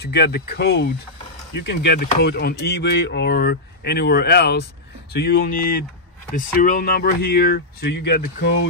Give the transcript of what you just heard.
To get the code, you can get the code on eBay or anywhere else. So you will need the serial number here. So you get the code.